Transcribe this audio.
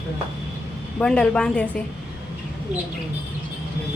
Bundle બાંધે છે.